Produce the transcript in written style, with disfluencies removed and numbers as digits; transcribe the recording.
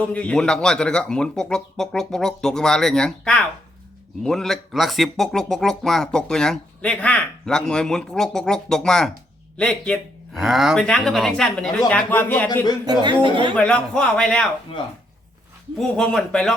หมุนหลักร้อยตัวนี้ก็หมุนปกลกปกลกปกลกตกมาเลขหยัง 9 หมุนเลขหลักสิบปกลกปกลกมาตกตัวหยัง เลข5 หลักหน่วยหมุนปกลกปกลกตกมา เลข7 อ้าว เป็นหยังก็เป็นเลขสั้นมันนี่รู้จักว่าพี่อาทิตย์ผู้ผมไปล็อกข้อไว้แล้ว ผู้ผมมันไปล็อก